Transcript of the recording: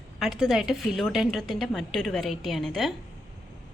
അടുത്തതായിട്ട് ഫിലോഡെൻഡ്രത്തിന്റെ മറ്റൊരു വെറൈറ്റിയാണിത്.